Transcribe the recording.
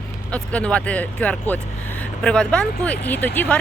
От сканувати QR-код Приватбанку, і тоді вартість.